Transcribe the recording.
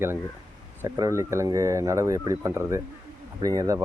கிழங்கு, சக்கரவள்ளி கிழங்கு நடவு எப்படி பண்ணுறது அப்படிங்கிறத.